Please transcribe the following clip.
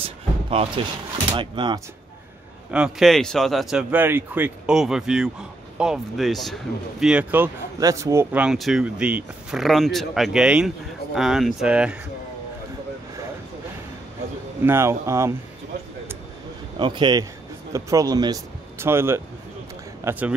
Partition like that. Okay, so that's a very quick overview of this vehicle. Let's walk round to the front again, and now, okay, the problem is toilet. That's a